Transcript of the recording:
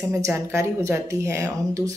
हमें जानकारी हो जाती है और हम दूसरे।